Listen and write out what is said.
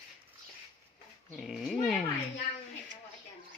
อืม ยัง